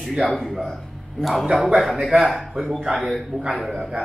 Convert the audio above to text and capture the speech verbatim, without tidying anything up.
鼠就好預糧，牛就好鬼勤力嘅，佢冇隔夜冇隔夜糧嘅。